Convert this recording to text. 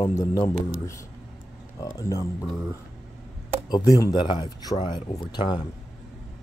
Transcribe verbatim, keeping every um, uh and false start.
From the numbers, uh, number of them that I've tried over time.